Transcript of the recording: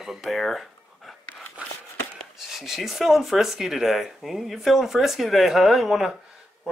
A bear. She's feeling frisky today. You feeling frisky today, huh? You wanna